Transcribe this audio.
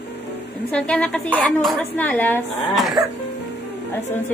Almusal ka na kasi ano oras na, alas 11.